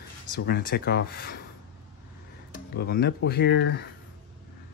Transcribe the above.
So we're gonna take off a little nipple here.